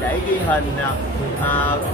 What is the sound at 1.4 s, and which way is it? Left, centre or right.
Speech, centre.